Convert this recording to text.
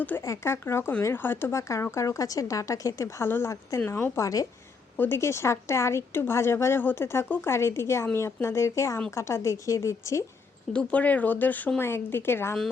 তো এক এক রকমের, হয়তো বা কারো কারো কাছে ডাঁটা খেতে ভালো লাগতে নাও পারে। ওদিকে শাকটা আর একটু ভাজা ভাজা হতে থাকুক, আর এদিকে আমি আপনাদেরকে আম কাটা দেখিয়ে দিচ্ছি। দুপুরে রোদের সময় একদিকে রান্না।